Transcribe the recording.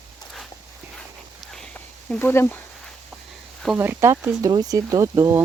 І будемо повертатись, друзі, додому.